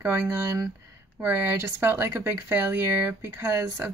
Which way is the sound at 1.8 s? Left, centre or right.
Right.